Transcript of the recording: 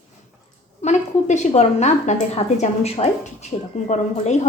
মানে খুব বেশি গরম না, আপনাদের হাতে যেমন সয় ঠিক সেরকম গরম হলেই হবে।